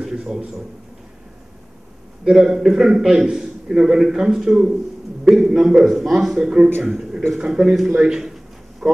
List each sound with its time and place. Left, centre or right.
0.0 s a man's voice: centre
2.2 s a man's voice: centre
5.9 s speech: centre
6.8 s speech: centre
7.3 s a man's voice: centre
8.0 s a sound: centre